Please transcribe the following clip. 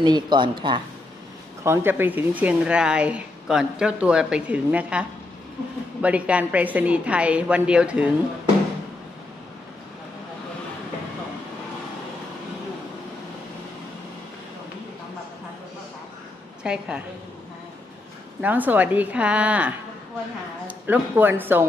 ณีย์ก่อนค่ะ ของจะไปถึงเชียงรายก่อนเจ้าตัวไปถึงนะคะ บริการไปรษณีย์ไทยวันเดียวถึง ใช่ค่ะ น้องสวัสดีค่ะ รบกวนส่ง